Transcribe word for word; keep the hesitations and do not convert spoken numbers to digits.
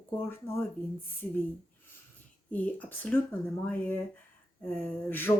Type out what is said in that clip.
Кожного він свій. І абсолютно немає е, жодного.